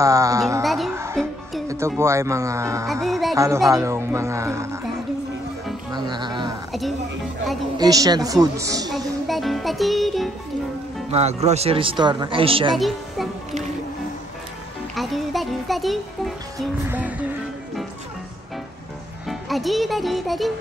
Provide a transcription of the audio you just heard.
Ito po ay mga halo-halong mga Asian foods. Mga grocery store ng Asian.